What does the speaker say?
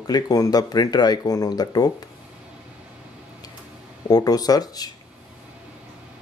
Click on the printer icon on the top, auto search.